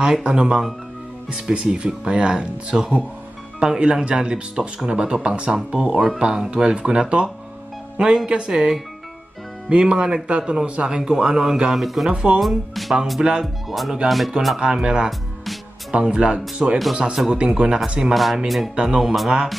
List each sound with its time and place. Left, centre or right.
0.0 s speech: right
2.7 s speech: centre
8.5 s speech: centre
12.1 s speech: right
12.4 s speech: centre
13.2 s speech: right
13.7 s speech: centre
14.6 s speech: centre
18.1 s speech: centre
18.8 s speech: centre